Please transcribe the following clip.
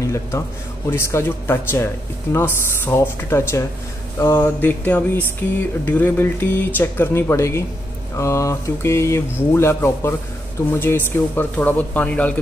नहीं लगता। और इसका जो टच है इतना सॉफ्ट टच है। देखते हैं अभी इसकी ड्यूरेबिलिटी चेक करनी पड़ेगी, क्योंकि ये वूल है प्रॉपर, तो मुझे इसके ऊपर थोड़ा बहुत पानी डाल के।